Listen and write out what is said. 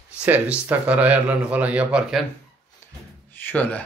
Servis takar ayarlarını falan yaparken şöyle.